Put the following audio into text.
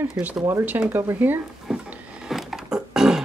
Here's the water tank over here.